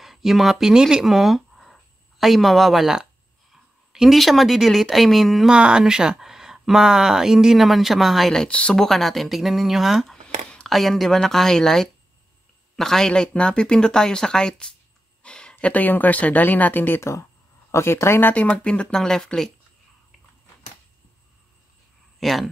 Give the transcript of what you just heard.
Yung mga pinili mo ay mawawala. Hindi siya madidelete. I mean, hindi naman siya ma-highlight. Subukan natin. Tignan ninyo ha. Ayan, di ba naka-highlight? Naka-highlight na. Pipindot tayo sa kahit ito yung cursor. Dalhin natin dito. Okay, try natin magpindot ng left click. Ayan.